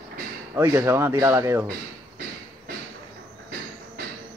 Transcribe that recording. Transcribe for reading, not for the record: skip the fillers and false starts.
Oye, que se van a tirar aquellos dos.